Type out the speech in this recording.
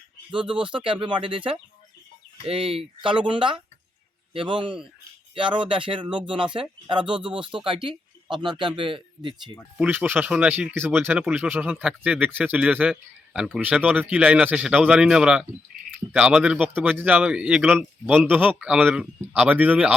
জোরজবস্ত ক্যাম্পে মাটি দিয়েছে এই কালোগুন্ডা এবং আরও দেশের লোকজন আছে, এরা জোরজবস্ত কাইটি আপনার ক্যাম্পে দিচ্ছে। পুলিশ প্রশাসন আসি কিছু বলছে না, পুলিশ প্রশাসন থাকছে, দেখছে, চলে যাচ্ছে। আর পুলিশের তো অনেক কী লাইন আছে সেটাও জানি না আমরা। তা আমাদের বক্তব্য হচ্ছে যে এগুলো বন্ধ হোক, আমাদের আবাদি জমি।